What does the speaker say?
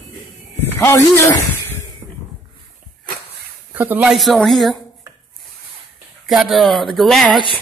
Out here, cut the lights on here. Got the garage.